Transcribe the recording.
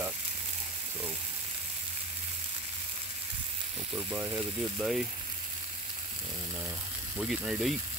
So hope everybody has a good day, and we're getting ready to eat.